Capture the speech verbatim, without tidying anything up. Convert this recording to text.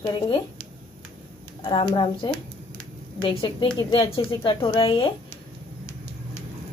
करेंगे आराम आराम से। देख सकते हैं कितने अच्छे से कट हो रहा है ये।